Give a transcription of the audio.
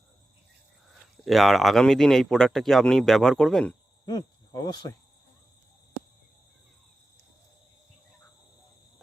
আর আগামী দিন এই প্রোডাক্টটা কি আপনি ব্যবহার করবেন? হুম, অবশ্যই।